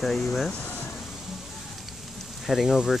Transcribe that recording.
US. Heading over